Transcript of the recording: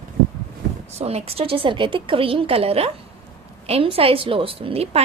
So next వచ్చేసరికి అయితే cream colour, ఎం సైజ్లో వస్తుంది.